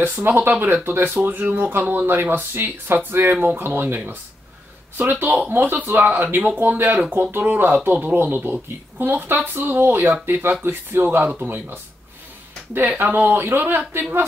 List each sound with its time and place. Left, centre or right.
0.0 s speech: right
5.2 s speech: right
7.2 s speech: right